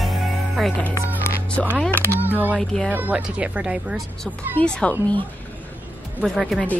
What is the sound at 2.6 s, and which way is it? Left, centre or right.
Speech, centre.